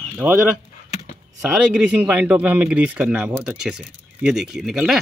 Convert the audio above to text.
दबाओ ज़रा, सारे ग्रीसिंग पॉइंटों पे हमें ग्रीस करना है बहुत अच्छे से। ये देखिए निकल रहा है।